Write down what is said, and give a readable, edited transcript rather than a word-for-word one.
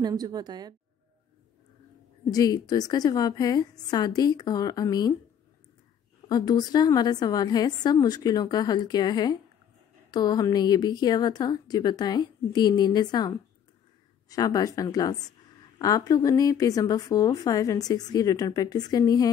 ने मुझे बताया जी, तो इसका जवाब है सादिक और अमीन। और दूसरा हमारा सवाल है सब मुश्किलों का हल क्या है, तो हमने ये भी किया हुआ था जी, बताएं दीनी निज़ाम। शाबाश फन क्लास। आप लोगों ने page number 4, 5 and 6 की रिटर्न प्रैक्टिस करनी है।